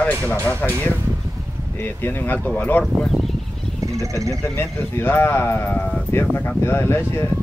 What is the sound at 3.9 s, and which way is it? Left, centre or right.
Speech, right.